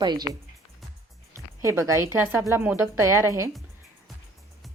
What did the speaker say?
पाहिजे. हे बघा, इथे असा आपला मोदक तयार आहे.